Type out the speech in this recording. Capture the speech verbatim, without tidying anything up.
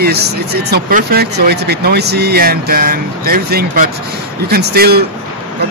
Is it's, it's not perfect, so it's a bit noisy and, and everything, but you can still.